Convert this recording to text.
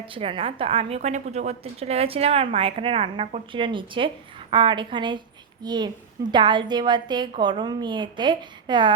ছিল না, তো আমি ওখানে পুজো করতে চলে গেছিলাম। আর মা এখানে রান্না করছিল নিচে। আর এখানে ডাল দেওয়াতে গরম ইয়েতে।